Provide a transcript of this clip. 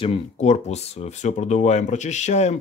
Корпус, все продуваем, прочищаем.